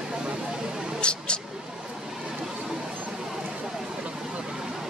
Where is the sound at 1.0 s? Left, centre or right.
Left.